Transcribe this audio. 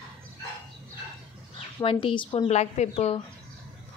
1 teaspoon black pepper.